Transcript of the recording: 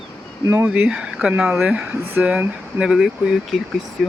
Нові канали з невеликою кількістю.